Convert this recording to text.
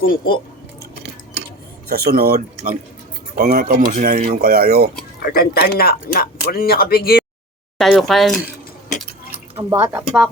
Kungko. Sa sunod, mag pangaka mo sinayin yung kalayo. Tantan na, wala niya kapigil. Tayo kain. Ang bata pa.